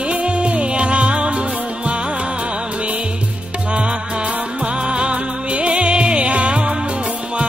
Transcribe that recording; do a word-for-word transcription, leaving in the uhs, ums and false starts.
Hamu mami, mami, hamu.